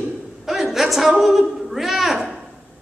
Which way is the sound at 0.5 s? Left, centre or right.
Centre.